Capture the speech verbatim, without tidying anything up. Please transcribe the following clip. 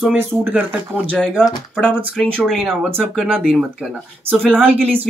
में सूट घर तक पहुंच जाएगा। फटाफट स्क्रीनशॉट लेना, व्हाट्सएप करना, देर मत करना। सो फिलहाल के लिए इस।